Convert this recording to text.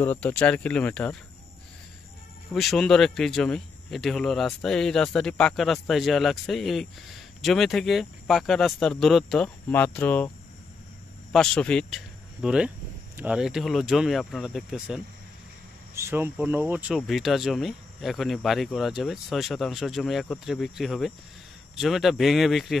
দূরত্ব 4 কিলোমিটার। খুবই সুন্দর একটি জমি। এটি হলো রাস্তা, এই রাস্তাটি পাকা রাস্তায় যাওয়া লাগছে। এই জমি থেকে পাকা রাস্তার দূরত্ব মাত্র 500 ফিট দূরে। আর এটি হলো জমি, আপনারা দেখতেছেন সম্পূর্ণ উঁচু ভিটা জমি, এখনই বাড়ি করা যাবে। 6 শতাংশ জমি একত্রে বিক্রি হবে। জমিটা ভেঙে বিক্রি।